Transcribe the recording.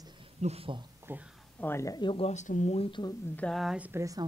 no foco? Olha, eu gosto muito da expressão.